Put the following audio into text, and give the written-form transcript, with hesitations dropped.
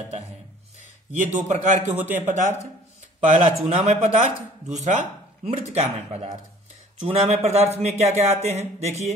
जाता है। ये दो प्रकार के होते हैं पदार्थ, पहला चूनामय पदार्थ, दूसरा मृत्तिकामय पदार्थ। चूनामय पदार्थ में क्या क्या आते हैं देखिए।